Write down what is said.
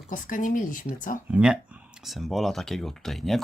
Kostka nie mieliśmy, co? Nie. Symbola takiego tutaj nie.